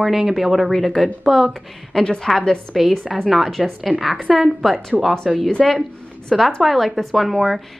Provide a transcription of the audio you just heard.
Morning and be able to read a good book and just have this space as not just an accent, but to also use it. So that's why I like this one more.